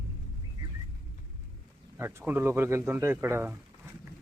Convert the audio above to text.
నడుచుకుంటూ లోపలికి వెళ్తుంటే ఇక్కడ.